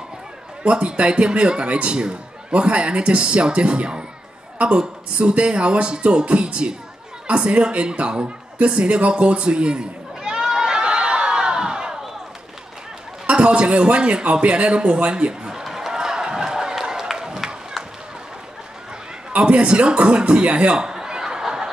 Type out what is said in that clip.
我伫台顶欲予大家笑，我较会按呢遮笑遮笑。啊无私底下我是做有气质，啊生了缘投，阁生了够古锥的呢。啊头前的有反应，后壁咧拢无反应啊。后壁是拢困去啊，晓。